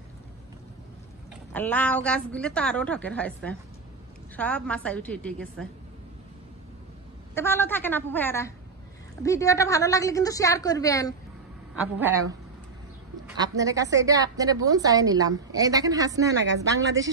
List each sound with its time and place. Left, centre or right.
1.5 s a woman's voice: centre
7.3 s a woman's voice: centre
11.7 s a woman's voice: centre
13.4 s a woman's voice: centre